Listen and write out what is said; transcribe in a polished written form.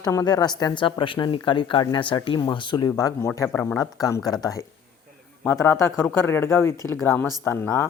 महाराष्ट्रामध्ये रस्त्यांचा प्रश्न निकाली काढण्यासाठी महसूल विभाग मोठ्या प्रमाणात काम करत आहे. मात्र आता खरोखर रेडगाव येथील ग्रामस्थांना.